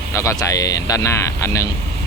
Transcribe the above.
แล้วก็ใส่ด้านหน้าอันนึง